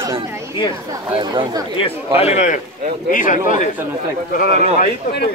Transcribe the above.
10. 10. Dale, Noel. Isa, entonces. Los anaranjaditos, pues.